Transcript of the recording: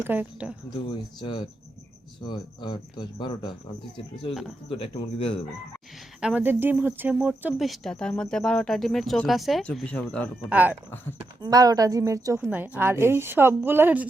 কয়েকটা। 2, 4, 6, 8, 10, 12টা। আর 2, 4, 14টা, একটা মুরগি দেওয়া যাবে। আমাদের ডিম হচ্ছে মোট 24টা, তার মধ্যে 12টা ডিমের চোখ আছে। 24 আর কত? আর 12টা ডিমের চোখ নাই। আর এই সবগুলোর।